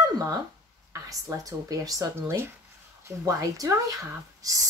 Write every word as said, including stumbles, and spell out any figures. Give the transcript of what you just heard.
Mama, asked Little Bear suddenly, why do I have